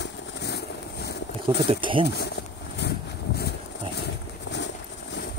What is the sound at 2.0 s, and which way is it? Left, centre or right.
Speech, left.